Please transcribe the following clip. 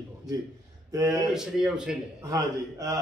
जी, ते इसलिए उसे ले। हाँ जी।